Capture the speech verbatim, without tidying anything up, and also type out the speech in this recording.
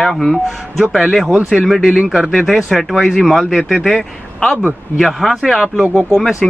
हूँ, जो पहले होलसेल में डीलिंग करते थे, सेट वाइज ही माल देते थे। अब यहाँ से आप लोगों को मैं।